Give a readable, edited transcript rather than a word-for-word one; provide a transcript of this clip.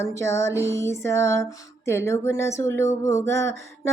చాలీసా తెలుగున సులువుగా.